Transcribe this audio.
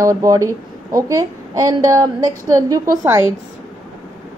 Our body. Okay, and next leukocytes.